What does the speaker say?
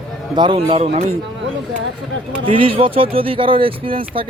দারুণ দারুণ। আমি 30 বছর যদি কারোর এক্সপিরিয়েন্স থাকে।